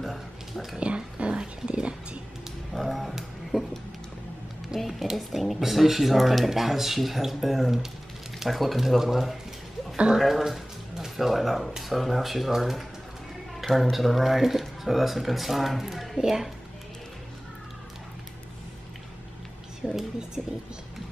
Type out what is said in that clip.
I can. Yeah, oh, I can do that too. Ready for this thing to come off But see, she's so I can take a already bath. She has been like looking to the left forever. I feel like that. So now she's already turning to the right. So that's a good sign. Yeah. Sweetie, sweetie.